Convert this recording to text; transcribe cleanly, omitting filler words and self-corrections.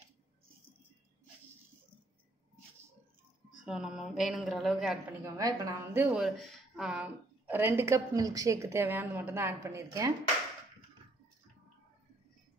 So நம்ம வேணுங்கிற அளவுக்கு ஆட் பண்ணிக்கோங்க. இப்போ நான் வந்து ஒரு 2 cup milk shake தேவையானது மட்டும்தான் ஆட் பண்ணியிருக்கேன்.